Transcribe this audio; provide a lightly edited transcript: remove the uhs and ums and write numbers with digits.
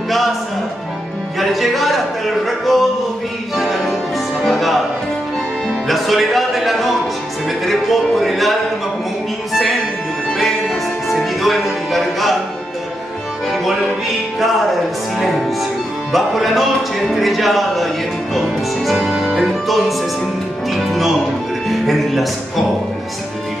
Casa, y al llegar hasta el recodo vi ya la luz apagada. La soledad de la noche se me trepó por el alma como un incendio de penas que se anidó en mi garganta, y volví cara al silencio bajo la noche estrellada, y entonces sentí tu nombre en las coplas de mi